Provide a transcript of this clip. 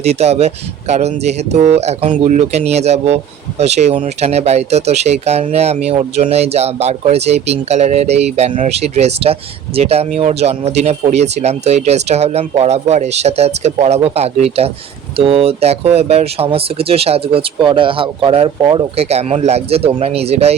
দিতে হবে, কারণ যেহেতু এখন গুল্লুকে নিয়ে যাব সেই অনুষ্ঠানে বাড়িতে, তো সেই কারণে আমি ওর জন্যই যা বার করেছি এই পিঙ্ক কালারের এই বেনারসি ড্রেসটা, যেটা আমি ওর জন্মদিনে পরিয়েছিলাম। তো এই ড্রেসটা ভাবলাম পরাবো, আর এর সাথে আজকে পরাবো পাগড়িটা। তো দেখো এবার সমস্ত কিছু সাজগোজ করার পর ওকে কেমন লাগছে তোমরা নিজেরাই।